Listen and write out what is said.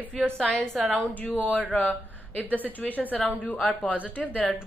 If your signs around you or if the situations around you are positive, there are